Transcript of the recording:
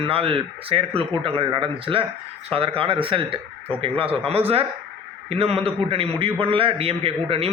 நாள் செயற்குழு கூட்டங்கள் நடந்துச்சுல, ஸோ அதற்கான ரிசல்ட். ஓகேங்களா? ஸோ கமல் சார் இன்னும் வந்து கூட்டணி முடிவு பண்ணல, டிஎம்கே கூட்டணியும்.